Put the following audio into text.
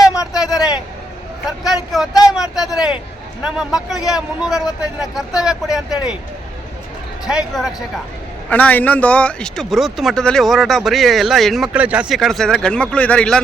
ಮಾಡ್ತಾ ಇದ್ದಾರೆ, ಸರ್ಕಾರಕ್ಕೆ ಒತ್ತಾಯ ಮಾಡ್ತಾ ಇದ್ದಾರೆ, ನಮ್ಮ ಮಕ್ಕಳಿಗೆ 365 ದಿನ ಕರ್ತವ್ಯ ಕೊಡಿ ಅಂತೇಳಿ. ಜೈ ಗೃಹ ರಕ್ಷಕ. ಅಣ್ಣ, ಇನ್ನೊಂದು, ಇಷ್ಟು ಬೃಹತ್ ಮಟ್ಟದಲ್ಲಿ ಹೋರಾಟ, ಬರೀ ಎಲ್ಲ ಹೆಣ್ಮಕ್ಳೇ ಜಾಸ್ತಿ ಕಾಣಿಸ್ತಾ ಇದ್ದಾರೆ, ಗಂಡ್ಮಕ್ಳು ಇದ್ದಾರೆ ಇಲ್ಲ.